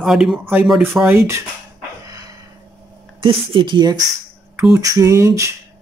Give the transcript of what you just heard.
I modified this ATX to change